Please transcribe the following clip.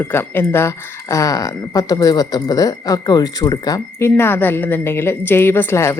കൊടുക്കാം. എന്താ 19 19 ഒക്കെ ഒഴിച്ചു കൊടുക്കാം. പിന്നെ അതല്ലെന്നുണ്ടെങ്കിൽ ജൈവ സ്ലറി.